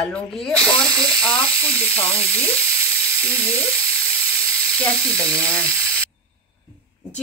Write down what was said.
डालूंगी और फिर आपको दिखाऊंगी कि ये कैसी बनी है। जी।